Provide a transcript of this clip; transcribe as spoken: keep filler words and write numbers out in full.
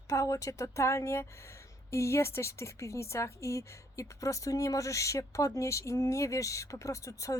Cię totalnie i jesteś w tych piwnicach i, i po prostu nie możesz się podnieść i nie wiesz po prostu, co.